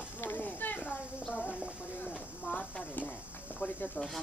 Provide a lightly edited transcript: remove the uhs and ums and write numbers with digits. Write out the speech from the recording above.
もうね、ばあばね、これね、回ったでね、これちょっと。